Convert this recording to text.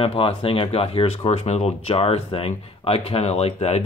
Grandpa thing I've got here is, of course, my little jar thing. I kind of like that.